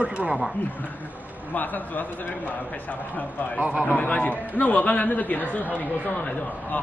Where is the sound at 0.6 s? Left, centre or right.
Left.